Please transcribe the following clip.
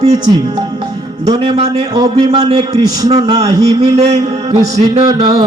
পেয়েছি। দনে মানে অভিমানে কৃষ্ণ নাহি মিলে, কৃষ্ণ।